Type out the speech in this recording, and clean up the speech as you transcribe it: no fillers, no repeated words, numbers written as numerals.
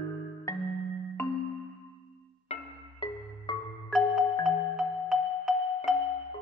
(no speech)